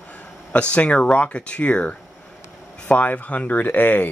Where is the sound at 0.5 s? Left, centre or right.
Left.